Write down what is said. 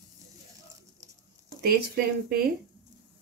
तेज flame पे।